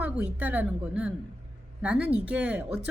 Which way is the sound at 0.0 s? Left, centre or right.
Centre.